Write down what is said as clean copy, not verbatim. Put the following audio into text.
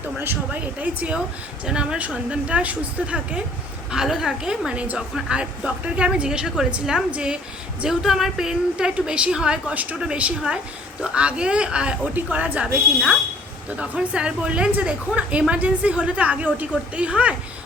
তোমরা সবাই এটাই চেয়েও যেন আমার সন্তানটা সুস্থ থাকে, ভালো থাকে। মানে যখন আর ডক্টরকে আমি জিজ্ঞাসা করেছিলাম যে যেহেতু আমার পেনটা একটু বেশি হয়, কষ্টটা বেশি হয়, তো আগে ওটি করা যাবে কি না। তো তখন স্যার বললেন যে দেখুন, এমার্জেন্সি হলে তো আগে ওটি করতেই হয়।